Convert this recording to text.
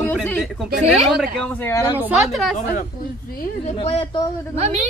Comprender, hombre, que vamos a llegar a algo más. Nosotras. Pues sí, después de todo. Mami.